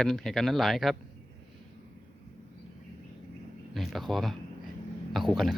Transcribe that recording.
ให้กันนั้นหลายครับ นี่ปลาคอมาคู่กันนะ